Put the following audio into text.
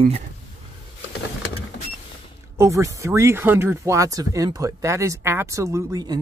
Over 300 watts of input. That is absolutely